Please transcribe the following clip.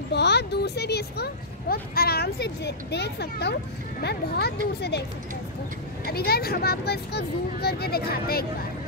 बहुत दूर से भी इसको बहुत आराम से देख सकता हूँ, मैं बहुत दूर से देख सकता हूँ इसको। अभी गाइस हम आपको इसको जूम करके दिखाते हैं एक बार।